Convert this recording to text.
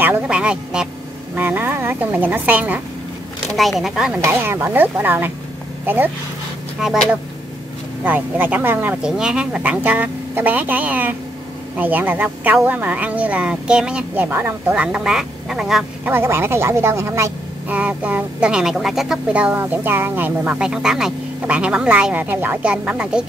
Gạo luôn các bạn ơi, đẹp mà nó nói chung là nhìn nó sang nữa. Trong đây thì nó có mình để bỏ nước bỏ đồ nè, chai nước hai bên luôn. Rồi vậy là cảm ơn bà chị nha ha, và tặng cho bé cái này dạng là rau câu mà ăn như là kem á nha, về bỏ đông tủ lạnh đông đá rất là ngon. Cảm ơn các bạn đã theo dõi video ngày hôm nay. Đơn hàng này cũng đã kết thúc video kiểm tra ngày 11 tháng 8 này. Các bạn hãy bấm like và theo dõi kênh, bấm đăng ký.